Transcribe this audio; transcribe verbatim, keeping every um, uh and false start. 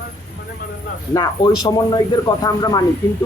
মানে মানেন না? না, ওই সমন্বয়কদের কথা আমরা মানি, কিন্তু।